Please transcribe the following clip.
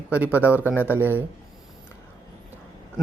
कधी पदावर करण्यात आले आहे.